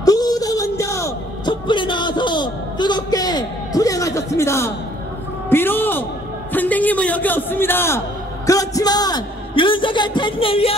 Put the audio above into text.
누구보다 먼저 촛불에 나와서 뜨겁게 투쟁하셨습니다. 비록 선생님은 여기 없습니다. 그렇지만 윤석열 퇴진을 위한